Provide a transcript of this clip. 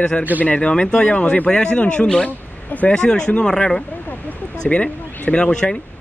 Quiero saber qué opináis. De momento ya vamos bien. Podría haber sido un Shundo, ¿eh? Podría haber sido el Shundo más raro, ¿eh? ¿Se viene? ¿Se viene algo shiny?